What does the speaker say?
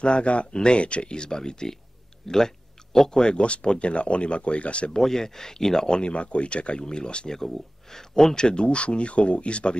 Snaga neće izbaviti. Gle, oko je Gospodnje na onima koji ga se boje i na onima koji čekaju milost njegovu. On će dušu njihovu izbaviti.